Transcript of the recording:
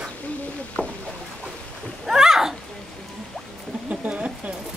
Ah!